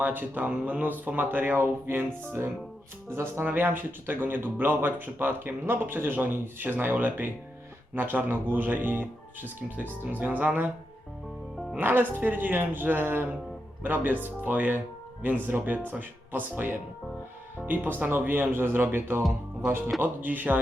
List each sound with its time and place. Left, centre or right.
0.0 s speech: right
3.4 s speech: right
11.8 s speech: right